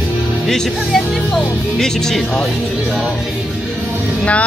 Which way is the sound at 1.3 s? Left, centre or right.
Centre.